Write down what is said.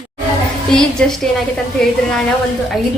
ಈಗ ಜಸ್ಟ್ ಏನಾಗೈತೆ ಅಂತ ಹೇಳಿದ್ರೆ, ನಾನು ಒಂದು 5.